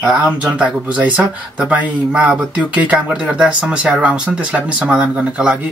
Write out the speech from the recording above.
आम जनताको बुझाइ छ। तपाईँमा अब त्यो केही काम गर्दै गर्दा समस्याहरू आउँछन्, त्यसलाई पनि समाधान गर्नका लागि।